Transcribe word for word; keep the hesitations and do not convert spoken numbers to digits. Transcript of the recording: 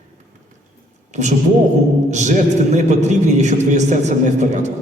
Тому що Богу жертви не потрібні, якщо твоє серце не в порядку.